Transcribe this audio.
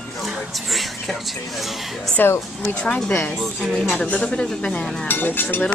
It's really good. So we tried this, and we had a little bit of the banana with a little